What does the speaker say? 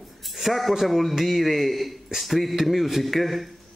Sa cosa vuol dire street music?